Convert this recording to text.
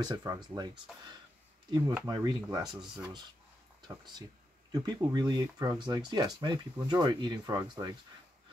Said frog's legs. Even with my reading glasses, it was tough to see. Do people really eat frog's legs? Yes, many people enjoy eating frog's legs.